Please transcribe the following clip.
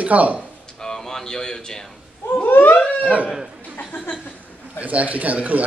It called? I'm on Yo-Yo Jam. Oh. That's actually kind of cool.